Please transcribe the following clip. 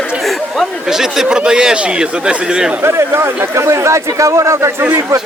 Кажи, ти продаєш її за 10 гривень. Так ви зайчика ворав, так чоловік.